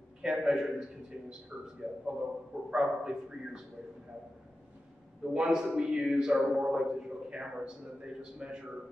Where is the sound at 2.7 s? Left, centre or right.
Centre.